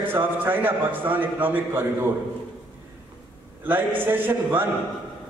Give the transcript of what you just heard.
Of China-Pakistan Economic Corridor. Like session 1.